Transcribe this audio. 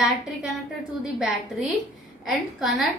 Battery connector to the battery and connect.